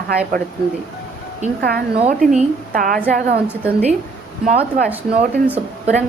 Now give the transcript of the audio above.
సహాయపడుతుంది. ఇంకా నోటిని తాజాగా ఉంచుతుంది. మౌత్ వాష్ నోటిని శుభ్రంగా.